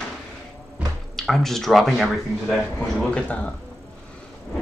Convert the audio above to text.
I'm just dropping everything today. Would you look at that?